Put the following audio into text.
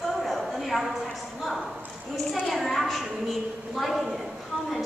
Photo than they are with text alone. When we say interaction, we mean liking it, commenting.